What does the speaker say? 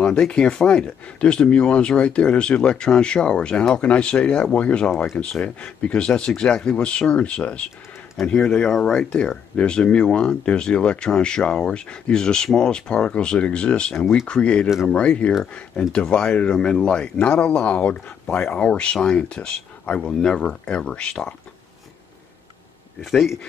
They can't find it. There's the muons right there. There's the electron showers. And how can I say that? Well, here's how I can say it, because that's exactly what CERN says. And here they are right there. There's the muon. There's the electron showers. These are the smallest particles that exist, and we created them right here and divided them in light. Not allowed by our scientists. I will never, ever stop. If they